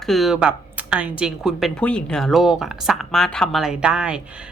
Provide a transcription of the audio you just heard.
คือแบบจริงๆ คุณเป็นผู้หญิงเหนือโลกอะสามารถทำอะไรได้